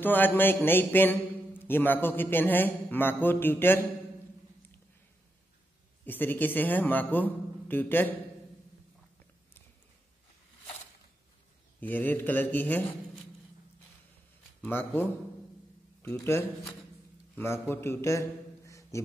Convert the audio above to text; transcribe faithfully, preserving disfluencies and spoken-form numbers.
तो आज मैं एक नई पेन, ये माको की पेन है, माको ट्यूटर, इस तरीके से है माको ट्यूटर। ये रेड कलर की है, माको ट्यूटर, माको ट्यूटर। ये।